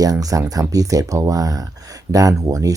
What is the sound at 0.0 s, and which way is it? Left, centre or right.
Speech, right.